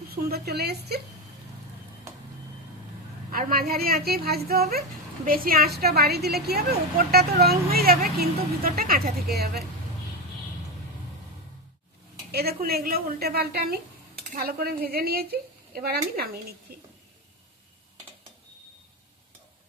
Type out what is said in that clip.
সুন্দর চলে এসছে। আর মাঝারি আঁচেই ভাজতে হবে, বেশি আঁচটা বাড়িয়ে দিলে কি হবে, উপরটা তো রং হয়ে যাবে কিন্তু ভিতরটা কাঁচা থেকে যাবে। এ দেখুন, এগুলো উল্টে পাল্টে আমি ভালো করে ভেজে নিয়েছি। এবার আমি নামিয়ে নিচ্ছি।